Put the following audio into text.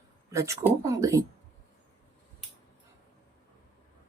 લચકો દહીં.